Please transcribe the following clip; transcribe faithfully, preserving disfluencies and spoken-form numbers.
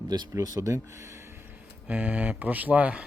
Десь плюс один. Е, пройшла.